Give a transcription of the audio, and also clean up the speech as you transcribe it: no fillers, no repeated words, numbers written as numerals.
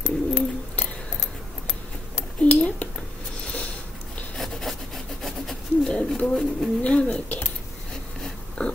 And yep. That boy never gave up.